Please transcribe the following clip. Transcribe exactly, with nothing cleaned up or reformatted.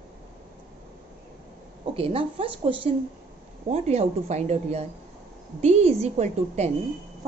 Okay, now first question, what we have to find out here? D is equal to ten.